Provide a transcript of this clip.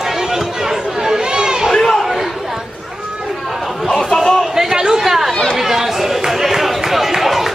¡Arriba! ¡Vamos, Papo! ¡Venga, Lucas!